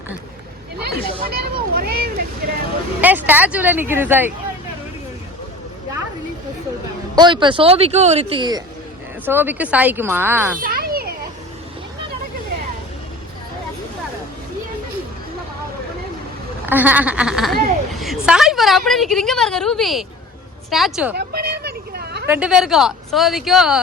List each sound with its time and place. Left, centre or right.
0.9 s a sound: right
1.7 s vehicle: right
3.0 s speech: centre
7.2 s speech: centre
10.6 s children playing: right
16.6 s speech: centre
21.2 s a sound: right
22.3 s speech: centre